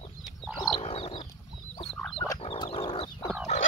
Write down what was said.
(no speech)